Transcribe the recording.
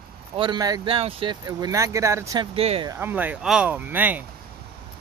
Automatic downshift, it would not get out of 10th gear. I'm like, oh man.